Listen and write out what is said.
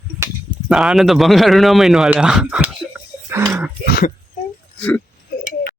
આને તો ભંગાર વીણવામાં ન હાલે.